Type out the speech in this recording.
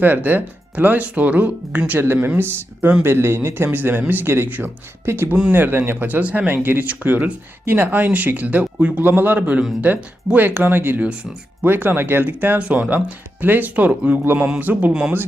De Play Store'u güncellememiz, ön belleğini temizlememiz gerekiyor. Peki bunu nereden yapacağız? Hemen geri çıkıyoruz. Yine aynı şekilde uygulamalar bölümünde bu ekrana geliyorsunuz. Bu ekrana geldikten sonra Play Store uygulamamızı bulmamız